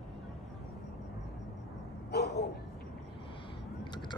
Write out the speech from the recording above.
Look at